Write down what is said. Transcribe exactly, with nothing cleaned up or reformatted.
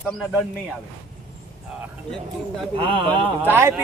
તમને દંડ નહીં આવે. ચાય.